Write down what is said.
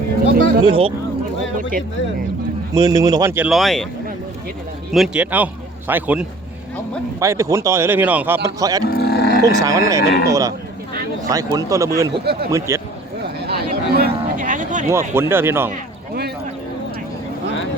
16,000 17,000 16,700 17,000เอาสายขุน ไปขุนต่อเลยพี่น้องครับ มันเขาแอดโครงสร้างมันไหนมันโตละสายขุนต้นละ16,000 17,000งัวขุนเด้อพี่น้อง